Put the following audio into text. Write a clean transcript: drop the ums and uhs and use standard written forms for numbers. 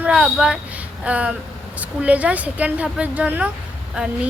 আমরা আবার স্কুলে যাই সেকেন্ড হাফের জন্য।